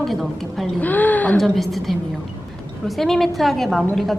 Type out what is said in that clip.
개 넘게 팔린 완전 베스트템이에요. 그리고 세미매트하게 마무리가.